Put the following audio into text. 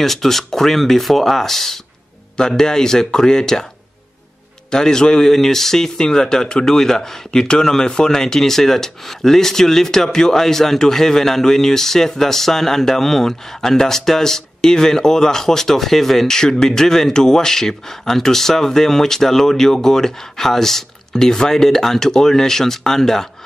To scream before us that there is a creator. That is why when you see things that are to do with Deuteronomy 4:19, he says that, lest you lift up your eyes unto heaven, and when you see the sun and the moon and the stars, even all the host of heaven should be driven to worship and to serve them which the Lord your God has divided unto all nations under.